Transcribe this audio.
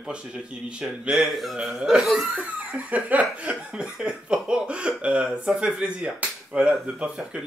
Pas chez Jacquie et Michel, mais bon, ça fait plaisir. Voilà, de pas faire que de